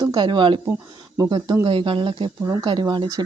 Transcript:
കരുവാളിപ്പും മുഖത്തും കൈകളിലൊക്കെ എപ്പോഴും കരുവാളിച്ചിട്ട്.